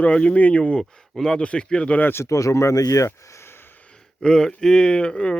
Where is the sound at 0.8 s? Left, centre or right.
Centre.